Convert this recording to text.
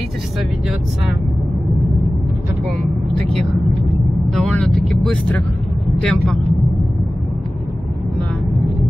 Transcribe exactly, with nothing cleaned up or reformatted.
Строительство ведется в таком, в таких довольно-таки быстрых темпах. Да.